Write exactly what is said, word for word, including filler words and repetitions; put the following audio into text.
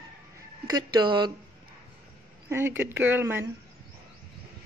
Good dog. Ay, good girl man.